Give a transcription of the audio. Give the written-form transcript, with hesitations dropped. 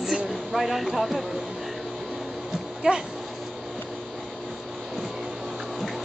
Right on top of it. Good.